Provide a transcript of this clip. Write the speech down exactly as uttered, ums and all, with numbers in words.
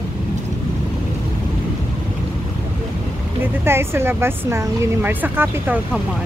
Dito tayo sa labas ng Unimart, sa Capitol Common.